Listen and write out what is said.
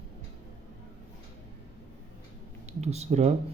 दुसरा.